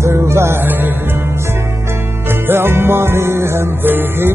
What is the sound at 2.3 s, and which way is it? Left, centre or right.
Music, right.